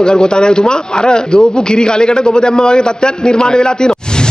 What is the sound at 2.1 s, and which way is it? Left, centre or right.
A man's voice, centre.